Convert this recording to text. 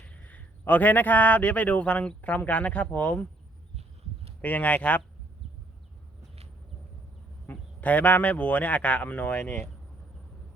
โอเคนะครับ เดี๋ยวไปดูฟังพร้อมกันนะครับผม เป็นยังไงครับ ไทยบ้านแม่บัวเนี่ยอากาศอำนวยนี่